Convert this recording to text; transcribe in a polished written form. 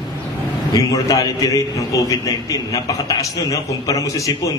Yung mortality rate ng COVID-19, napakataas nun, no? Kumpara mo sa sipon.